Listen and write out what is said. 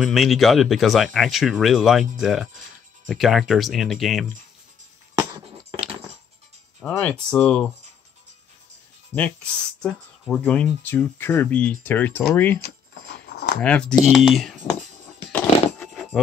Mainly got it because I actually really like the characters in the game. Alright, so next we're going to Kirby territory. I have the...